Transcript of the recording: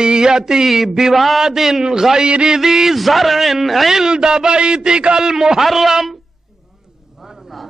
ذریتی بواد غیر ذی زرع عند بیتک المحرم۔